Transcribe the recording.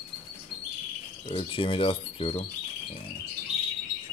Ölçeğimi de az tutuyorum. Yani.